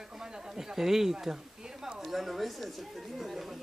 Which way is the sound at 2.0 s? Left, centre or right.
Centre.